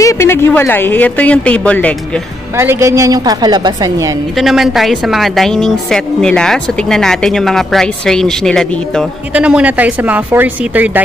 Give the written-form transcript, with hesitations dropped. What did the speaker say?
Pinaghiwalay. Ito yung table leg. Bale, ganyan yung kakalabasan yan. Dito naman tayo sa mga dining set nila. So, tignan natin yung mga price range nila dito. Dito na muna tayo sa mga 4-seater.